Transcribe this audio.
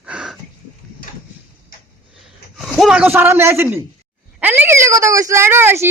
ও মা গো, স্যার আপনি আইছেন নি? এনে কিলে কথা কইছ, আরো আসি।